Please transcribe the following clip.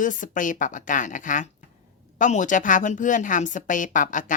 สเปรย์ปรับอากาศนะคะ ป้าหมูจะพาเพื่อนๆทำสเปรย์ปรับอากาศ